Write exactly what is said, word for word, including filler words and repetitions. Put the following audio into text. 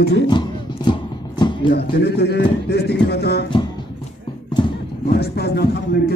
Ya, tene tene testing kata March pass na khap lengke.